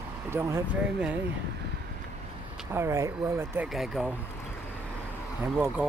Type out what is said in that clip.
They don't have very many. All right, we'll let that guy go. And we'll go